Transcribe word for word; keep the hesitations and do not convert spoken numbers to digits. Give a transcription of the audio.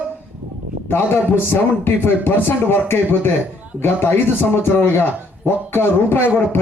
దాదాపు seventy five percent work అయిపోతే గత ఐదు సంవత్సరాలుగా ఒక్క రూపాయి కూడా.